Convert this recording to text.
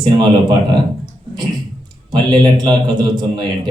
సినిమాలో పాట పల్లెలెట్లా కదులుతున్నాయంటే.